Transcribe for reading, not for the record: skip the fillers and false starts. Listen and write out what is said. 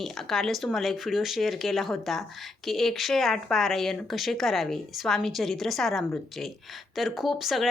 कालच तुम्हाला एक व्हिडिओ शेअर केला होता की 108 पारायण कसे करावे स्वामी चरित्र सारामृतचे. तर खूप सगळ्या.